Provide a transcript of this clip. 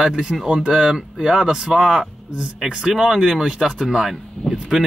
Und ja, das war extrem unangenehm und ich dachte, nein, jetzt bin